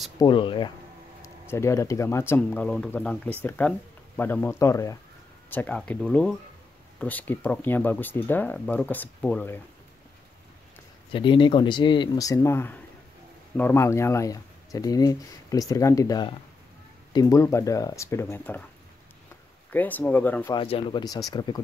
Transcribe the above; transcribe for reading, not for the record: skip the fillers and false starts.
Spool ya. Jadi ada tiga macam kalau untuk tentang kelistrikan pada motor ya. Cek aki dulu, terus kiproknya bagus tidak, baru ke spool ya. Jadi ini kondisi mesin mah normal nyala ya. Jadi ini kelistrikan tidak timbul pada speedometer. Oke, semoga bermanfaat. Jangan lupa di subscribe, ikut.